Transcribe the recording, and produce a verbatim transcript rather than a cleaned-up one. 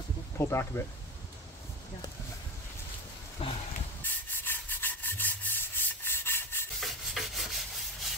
Pull back a bit. Yeah.